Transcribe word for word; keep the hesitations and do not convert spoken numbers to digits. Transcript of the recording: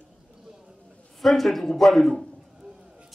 Fɛn cɛjuguba de don.